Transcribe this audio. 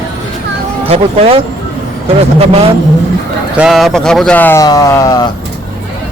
가볼 거야? 그래, 잠깐만. 자, 한번 가보자.